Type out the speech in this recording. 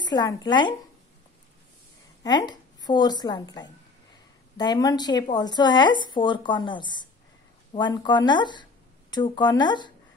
Slant line and 4 slant line. Diamond shape also has 4 corners. 1 corner, 2 corner,